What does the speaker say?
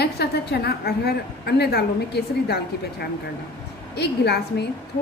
Next आता है चना, अरहर, अन्य दालों में केसरी दाल की पहचान करना। एक गिलास में